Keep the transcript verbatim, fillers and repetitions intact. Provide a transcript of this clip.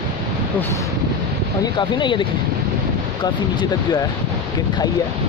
और ये काफ़ी ना, ये देखें काफ़ी नीचे तक जो है कि खाई है।